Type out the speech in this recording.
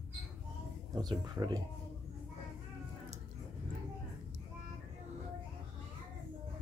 Those are pretty.